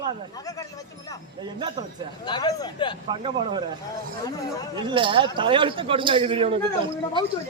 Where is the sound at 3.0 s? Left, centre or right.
Centre.